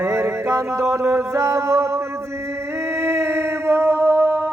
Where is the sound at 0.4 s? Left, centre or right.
Right.